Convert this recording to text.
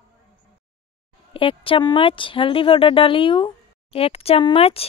1 चम्मच हल्दी पाउडर डाली हूँ, 1 चम्मच।